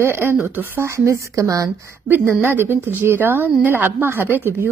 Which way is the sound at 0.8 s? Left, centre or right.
Right.